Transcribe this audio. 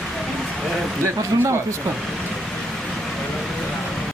అట్లుందాం, తీసుకో.